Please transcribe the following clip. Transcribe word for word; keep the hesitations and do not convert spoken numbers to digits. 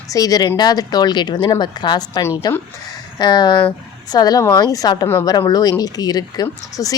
So இது ரெண்டாவது tollgate வந்து நம்ம கிராஸ் பண்ணிட்டோம். ஸோ அதெல்லாம் வாங்கி சாப்பிட்ட மெமரபுளும் எங்களுக்கு இருக்குது. ஸோ.